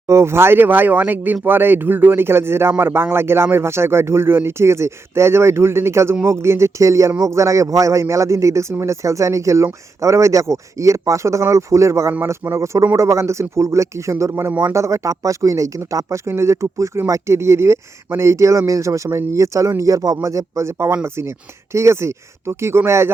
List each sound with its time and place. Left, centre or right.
0.1 s speech: right